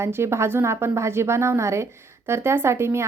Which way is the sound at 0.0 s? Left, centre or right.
Right.